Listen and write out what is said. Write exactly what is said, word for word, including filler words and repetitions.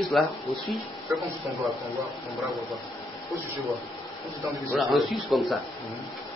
Là, on suce. Fais comme si ton bras, ton bras, ton bras voit pas. Faut sucer voir. Comme si t'as envie de Voilà, on suce comme ça. Mhm.